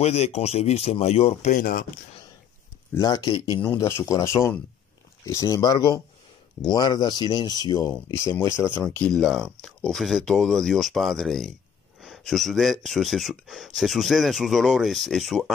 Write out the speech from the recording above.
Puede concebirse mayor pena la que inunda su corazón, y sin embargo guarda silencio y se muestra tranquila, ofrece todo a Dios Padre. Se suceden sus dolores y su